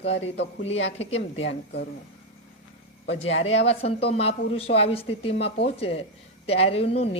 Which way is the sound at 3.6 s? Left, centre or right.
Left.